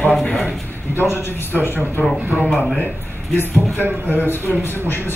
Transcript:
Bankach i tą rzeczywistością, którą mamy, jest punktem, z którym musimy